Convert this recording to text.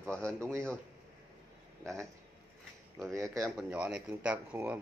Vời hơn, đúng ý hơn. Đấy. Bởi vì các em còn nhỏ này chúng ta cũng không có.